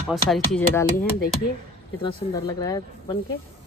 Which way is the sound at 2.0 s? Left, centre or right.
Centre.